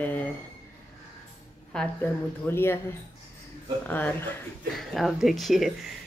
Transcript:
हाथ पैर मुँह धो लिया है और अब देखिए।